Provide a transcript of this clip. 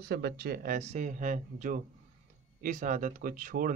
से बच्चे ऐसे हैं जो इस आदत को छोड़।